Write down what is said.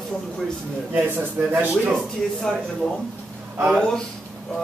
From the query similarity. Yes, that's true. So where is TSR alone or